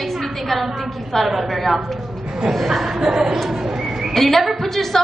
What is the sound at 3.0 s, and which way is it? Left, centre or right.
Speech, centre.